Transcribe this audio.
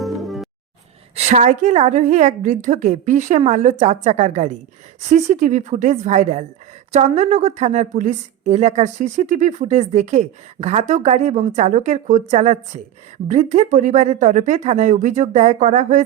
Cycle আরোহী এক বৃদ্ধকে পিষে মারল চার চাকার গাড়ি, CCTV footage viral. Chandannagar থানার পুলিশ এলাকার সিসিটিভি ফুটেজ দেখে ঘাতক গাড়ি এবং চালকের খোঁজ চালাচ্ছে। বৃদ্ধের পরিবারের তরফে থানায় অভিযোগ দায়ের করা হয়েছে।